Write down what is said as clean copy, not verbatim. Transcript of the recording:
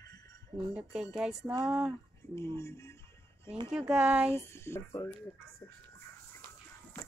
Nindot kay guys, no? Thank you, guys. Don't forget to subscribe.